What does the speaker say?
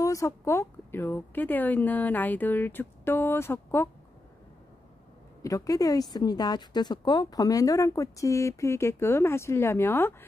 석곡 이렇게 되어 있는 아이들 죽도 석곡 이렇게 되어 있습니다. 죽도석곡 봄에 노란 꽃이 피게끔 하시려면